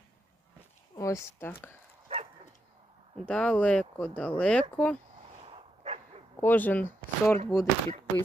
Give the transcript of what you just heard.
Ось так. Далеко-далеко. Кожен сорт буде підписаний.